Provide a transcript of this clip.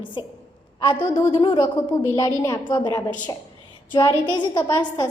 મળશે? આ તો દૂધનું રખોપું બિલાડીને આપવા બરાબર છે. જો આ રીતે જ તપાસ થશે.